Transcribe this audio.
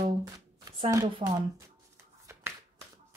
Sandalphon.